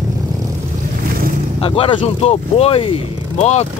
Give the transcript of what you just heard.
Agora juntou boi, moto.